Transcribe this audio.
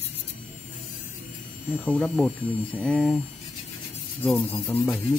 Khâu đắp bột thì mình sẽ dồn khoảng tầm 70.